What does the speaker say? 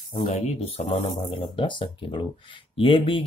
ಹಂಗಾಗಿ ಇದು ಸಮಾನ ಭಾಗಲಬ್ಧ ಸಂಖ್ಯೆಗಳು. A B.